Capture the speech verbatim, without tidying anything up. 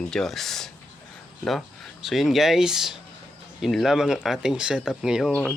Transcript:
Diyos. No? So yun guys, yun lamang ang ating setup ngayon.